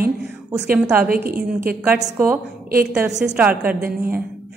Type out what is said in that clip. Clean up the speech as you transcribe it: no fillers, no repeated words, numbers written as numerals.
उसके मुताबिक इनके कट्स को एक तरफ से स्टार्ट कर देनी है।